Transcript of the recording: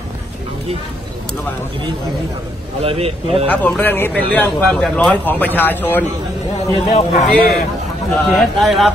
เอาเลยพี่ ครับผมเรื่องนี้เป็นเรื่องความเดือดร้อนของประชาชน ที่ได้รับ